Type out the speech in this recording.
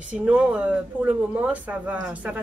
Sinon, pour le moment, ça va.